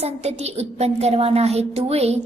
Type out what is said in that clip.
સંતતિ ઉત્પન્ન કરવાના હેતુએ.